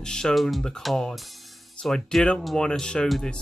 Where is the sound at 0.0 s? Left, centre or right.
Centre.